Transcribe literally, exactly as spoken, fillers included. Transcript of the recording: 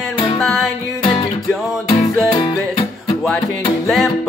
Remind you that you don't deserve it. Watching you limp.